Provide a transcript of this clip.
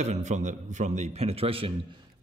From the penetration.